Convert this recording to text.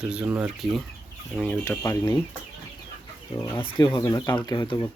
এর জন্য আর কি আমি ওইটা পারিনি। তো আজকেও হবে না, কালকে হয়তো।